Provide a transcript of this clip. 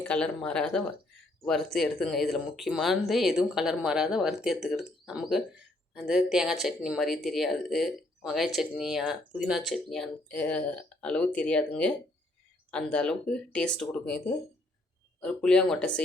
Colour மாறாத வறுத்து எடுத்துங்க. இதில் முக்கியமானது எதுவும் கலர் மாறாத வறுத்து எடுத்துக்கிறது. நமக்கு அந்த தேங்காய் சட்னி மாதிரி தெரியாது, வெங்காய சட்னியா புதினா சட்னியா அளவு தெரியாதுங்க. அந்த அளவுக்கு டேஸ்ட்டு கொடுக்கும். இது ஒரு புளியாங்கொட்டை.